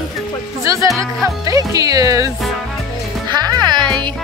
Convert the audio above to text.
Zuza, look how big he is. Hi.